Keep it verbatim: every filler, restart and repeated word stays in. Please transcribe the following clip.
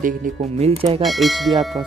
देखने को मिल जाएगा। H D R.